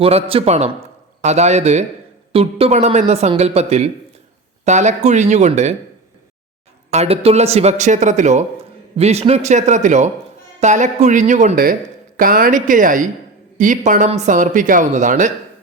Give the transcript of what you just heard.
കുറച്ചു പണം, അതായത് തുട്ടുപണം എന്ന സങ്കല്പത്തിൽ തലക്കുഴിഞ്ഞുകൊണ്ട് അടുത്തുള്ള ശിവക്ഷേത്രത്തിലോ വിഷ്ണു ക്ഷേത്രത്തിലോ തലക്കുഴിഞ്ഞുകൊണ്ട് കാണിക്കയായി ഈ പണം സമർപ്പിക്കാവുന്നതാണ്.